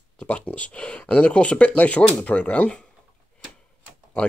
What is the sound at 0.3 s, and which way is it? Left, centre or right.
Speech, left.